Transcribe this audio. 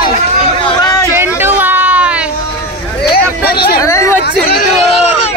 Chintu भाई, Chintu Chintu.